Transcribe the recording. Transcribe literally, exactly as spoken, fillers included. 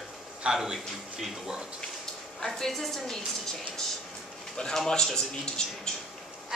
How do we feed the world? Our food system needs to change. But how much does it need to change?